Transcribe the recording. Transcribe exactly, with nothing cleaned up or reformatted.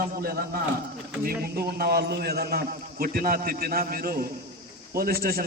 Example, ఏదన్నా మీ ముందు ఉన్న వాళ్ళు ఏదన్నా కొట్టినా తిట్టినా మీరు పోలీస్ స్టేషన్.